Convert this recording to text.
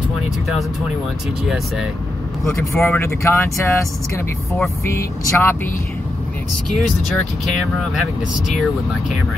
20, 2021 TGSA. Looking forward to the contest. It's gonna be 4 feet, choppy. Excuse the jerky camera. I'm having to steer with my camera